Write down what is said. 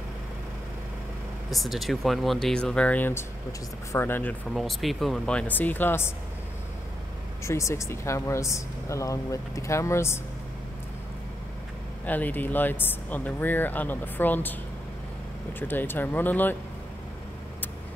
This is the 2.1 diesel variant, which is the preferred engine for most people when buying a C-Class. 360 cameras along with the cameras. LED lights on the rear and on the front, with your daytime running light.